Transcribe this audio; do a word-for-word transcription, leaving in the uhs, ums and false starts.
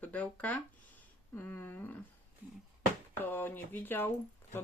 Pudełka. Kto nie widział, kto